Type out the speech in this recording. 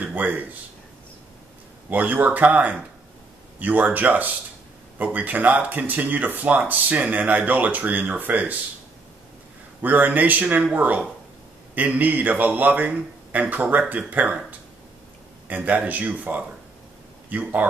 Ways. While you are kind, you are just, but we cannot continue to flaunt sin and idolatry in your face. We are a nation and world in need of a loving and corrective parent, and that is you, Father. You are.